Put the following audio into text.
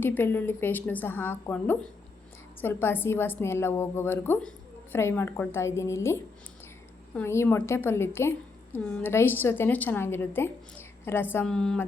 ಬೆಳ್ಳುಳ್ಳಿ ಪೇಸ್ಟ್ನು ಸಹ ಹಾಕ್ಕೊಂಡು ಸ್ವಲ್ಪ ಹಸಿ ವಾಸನೆ ಎಲ್ಲ ಹೋಗೋವರೆಗೂ ಫ್ರೈ ಮಾಡ್ಕೊಳ್ತಾ ಇದ್ದೀನಿ ಇಲ್ಲಿ. ಈ ಮೊಟ್ಟೆ ಪಲ್ಯಕ್ಕೆ ರೈಸ್ ಜೊತೆಯೇ ಚೆನ್ನಾಗಿರುತ್ತೆ. ರಸಮ್.